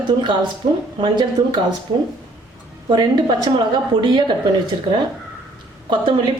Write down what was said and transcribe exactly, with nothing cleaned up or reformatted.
தூள் கால் ஸ்பூன், மஞ்சள் தூள் கால் ஸ்பூன், ஒரு ரெண்டு பச்சை மிளகா பொடியாக கட் பண்ணி வச்சுருக்கிறேன். கொத்தமல்லி.